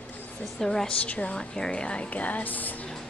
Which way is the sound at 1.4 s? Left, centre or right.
Left.